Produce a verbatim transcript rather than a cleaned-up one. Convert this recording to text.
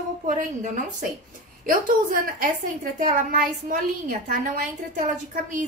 Eu vou pôr ainda, eu não sei. Eu tô usando essa entretela mais molinha, tá? Não é entretela de camisa.